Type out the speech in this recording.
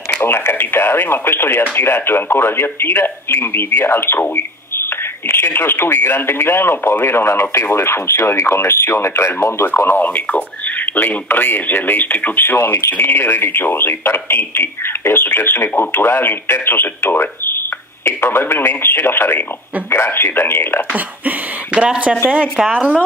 Una capitale, ma questo gli ha attirato e ancora gli attira l'invidia altrui. Il Centro Studi Grande Milano può avere una notevole funzione di connessione tra il mondo economico, le imprese, le istituzioni civili e religiose, i partiti, le associazioni culturali, il terzo settore, e probabilmente ce la faremo. Grazie Daniela. Grazie a te Carlo.